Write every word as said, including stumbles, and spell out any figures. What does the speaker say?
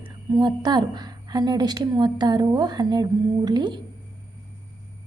ಮೂವತ್ತಾರು. ಹನ್ನೆರಡು ಎಷ್ಟಲಿ ಮೂವತ್ತಾರು, ಹನ್ನೆರಡು ಮೂರಲಿ.